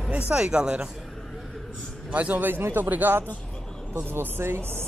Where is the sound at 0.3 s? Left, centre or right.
Centre.